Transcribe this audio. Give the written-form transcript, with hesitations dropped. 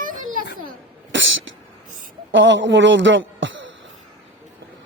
Hazırlasın. Ah, vuruldum.